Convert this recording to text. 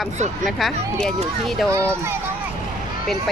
ความสุขนะคะ เรียนอยู่ที่โดม เป็นไป